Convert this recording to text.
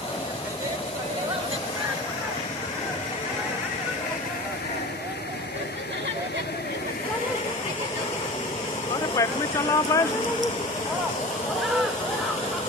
अरे पैर में चला बैल।